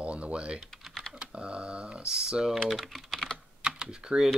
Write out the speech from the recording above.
In the way. So we've created.